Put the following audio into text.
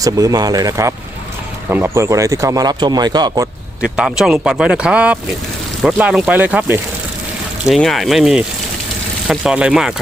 เสมอมาเลยนะครับ สำหรับเพื่อนคนไหนที่เข้ามารับชมใหม่ก็กดติดตามช่องลุงปัดไว้นะครับนี่รถลาดลงไปเลยครับนี่ ง่ายๆไม่มี ขั้นตอนอะไรมาก